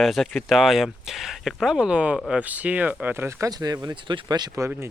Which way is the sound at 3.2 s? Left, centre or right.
Right.